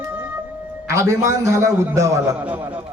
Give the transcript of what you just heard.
अभिमान झाला उद्धवाला.